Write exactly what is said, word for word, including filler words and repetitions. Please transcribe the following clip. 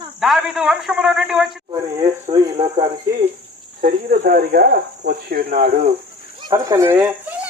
దావీదు వంశములో నుండి వచ్చి మరి యేసు ఈ లోకానికి శరీరధారిగా వచ్చి ఉన్నాడు. కనుకనే.